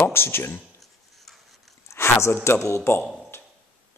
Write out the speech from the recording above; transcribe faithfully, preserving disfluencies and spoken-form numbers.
Oxygen has a double bond.